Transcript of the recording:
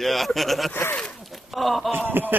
Yeah. Oh.